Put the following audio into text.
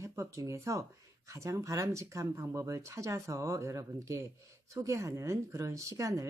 해법 중에서 가장 바람직한 방법을 찾아서 여러분께 소개하는 그런 시간을.